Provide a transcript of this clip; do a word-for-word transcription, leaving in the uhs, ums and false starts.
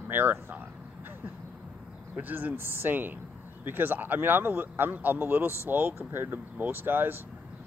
Marathon, which is insane because I mean, I'm a, I'm, I'm a little slow compared to most guys.